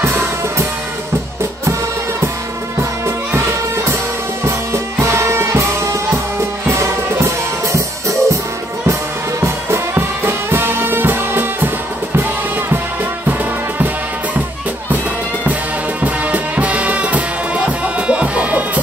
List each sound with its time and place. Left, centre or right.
0.0 s music: right
5.0 s music: right
6.7 s music: right
9.4 s music: right
16.0 s music: right